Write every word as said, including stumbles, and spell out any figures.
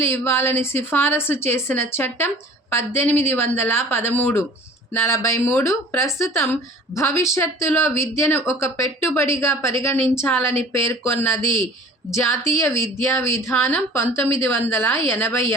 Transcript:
ఇవ్వాలని సిఫారసు చేసిన చట్టం పద్దెనిమిది వందల పదమూడు. నలభై మూడు. ప్రస్తుతం భవిష్యత్తులో విద్యను ఒక పెట్టుబడిగా పరిగణించాలని పేర్కొన్నది జాతీయ విద్యా విధానం పంతొమ్మిది వందల ఎనభై.